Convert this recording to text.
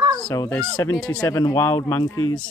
So there's 77 wild monkeys.